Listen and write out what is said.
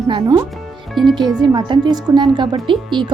నేను KG mutton తీసుకున్నాను కాబట్టి ఈ